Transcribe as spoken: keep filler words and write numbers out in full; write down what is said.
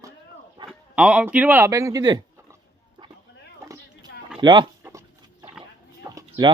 เอาเอากินหรือเปล่าล่ะแบ่งกันกินดิ เหรอ เหรอ?